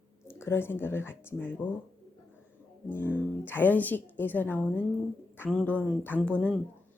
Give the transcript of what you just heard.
그런 생각을 갖지 말고 그냥 자연식에서 나오는 당분은.